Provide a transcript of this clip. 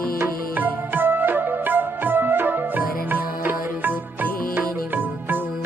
ವರನ್ಯಾರು ಗೊತ್ತೇನೆ? ಓಹೋ.